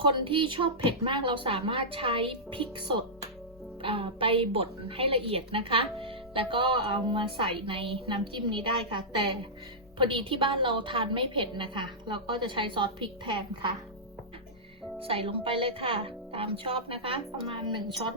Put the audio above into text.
คนที่ชอบเผ็ดมากเราสามารถใช้พริกสด ไปบดให้ละเอียดนะคะ แล้วก็เอามาใส่ในน้ำจิ้มนี้ได้ค่ะ แต่ พอดีที่บ้านเราทานไม่เผ็ดนะคะ เราก็จะใช้ซอสพริกแทนค่ะ ใส่ลงไปเลยค่ะ ตามชอบนะคะ ประมาณ 1 ช้อน